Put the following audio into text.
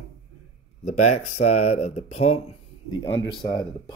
The back side of the pump, the underside of the